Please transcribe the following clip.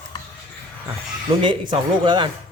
อ่ะลูกนี้อีก 2 ลูกแล้วกัน